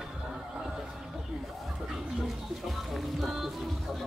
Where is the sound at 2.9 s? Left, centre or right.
Centre.